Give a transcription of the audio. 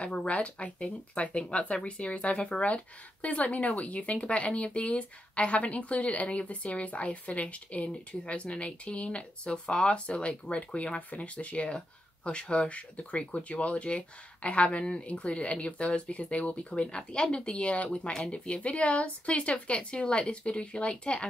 Ever read, I think. I think that's every series I've ever read. Please let me know what you think about any of these. I haven't included any of the series that I finished in 2018 so far. So like Red Queen I finished this year, Hush Hush, the Creakwood Duology. I haven't included any of those because they will be coming at the end of the year with my end of year videos. Please don't forget to like this video if you liked it.